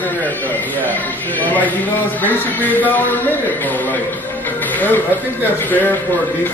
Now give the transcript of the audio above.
A haircut. Yeah, for sure. But like, you know, it's basically $1 a minute, bro. Like, I think that's fair for a decent.